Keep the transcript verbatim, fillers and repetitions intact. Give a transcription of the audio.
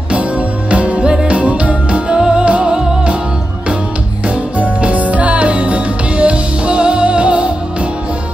Cuando en el momento y a pesar del tiempo.